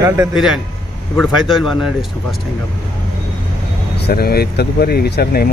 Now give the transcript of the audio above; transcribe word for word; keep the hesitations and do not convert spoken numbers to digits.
బిర్యానీ ఇప్పుడు five thousand one hundred ఇస్తాం first time కాబట్టి. సరే, తదుపరి విచారణ ఏమో.